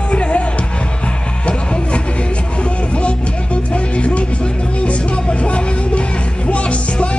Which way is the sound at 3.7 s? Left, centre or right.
Left.